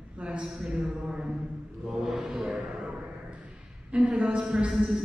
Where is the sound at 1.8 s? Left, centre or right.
Centre.